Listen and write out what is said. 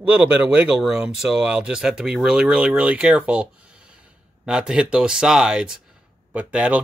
Little bit of wiggle room, so I'll just have to be really, really, really careful not to hit those sides, but that'll